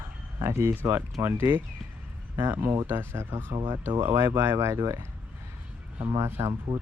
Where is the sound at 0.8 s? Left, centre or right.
Right.